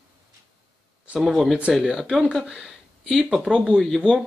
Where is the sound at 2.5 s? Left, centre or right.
Centre.